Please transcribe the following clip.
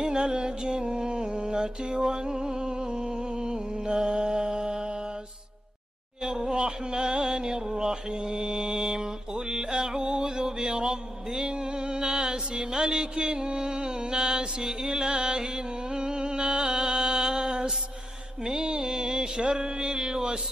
من الجنة والناس. الرحمن الرحيم. قل أعوذ برب الناس، ملك الناس، إله الناس، من شر الوسواس.